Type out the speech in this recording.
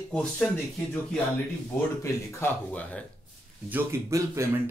Question देखिए जो कि ऑलरेडी बोर्ड पे लिखा हुआ है, जो कि बिल पेमेंट।